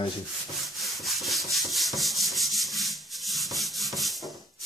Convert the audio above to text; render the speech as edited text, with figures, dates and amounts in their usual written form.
Wêze.